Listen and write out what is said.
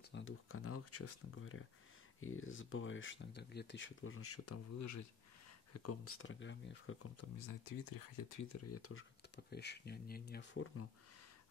На двух каналах, честно говоря, и забываешь иногда, где ты еще должен что там выложить, в каком инстаграме, в каком-то, не знаю, твиттере, хотя твиттер я тоже как-то пока еще не оформил.